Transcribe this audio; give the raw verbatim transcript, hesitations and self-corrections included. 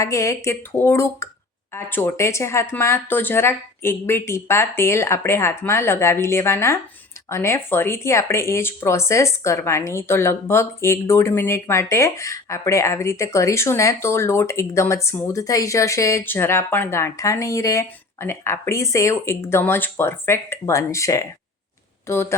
લાગે કે થોડુંક આ ચોટે છે હાથમાં, તો જરાક એક બે ટીપા તેલ આપણે હાથમાં લગાવી લેવાના અને ફરીથી આપણે એ જ પ્રોસેસ કરવાની. તો લગભગ એક દોઢ મિનિટ માટે આપણે આવી રીતે કરીશું ને તો લોટ એકદમ જ સ્મૂધ થઈ જશે, જરા પણ ગાંઠા નહીં રહે અને આપણી સેવ એકદમ જ પરફેક્ટ બનશે. તો.